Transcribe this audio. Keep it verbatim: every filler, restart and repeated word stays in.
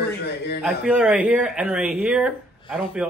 Right here I feel it right here and right here. I don't feel.